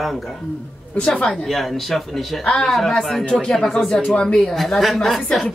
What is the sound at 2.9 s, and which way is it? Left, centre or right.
Speech, centre.